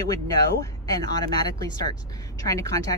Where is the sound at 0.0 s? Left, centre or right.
Centre.